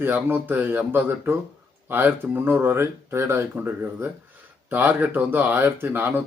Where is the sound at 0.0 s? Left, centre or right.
Right.